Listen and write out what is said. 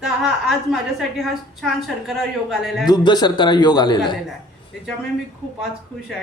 तर हा आज माझ्यासाठी हा छान शर्करा योग आलेला आहे. दुग्ध शर्करा योग आलेला आहे. आलेला आहे. त्याच्यामुळे मी खूप आज खुश आहे.